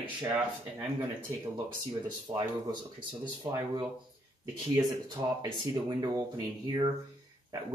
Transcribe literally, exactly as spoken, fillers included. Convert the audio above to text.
Shaft, and I'm gonna take a look, see where this flywheel goes. Okay, so this flywheel, the key is at the top. I see the window opening here. That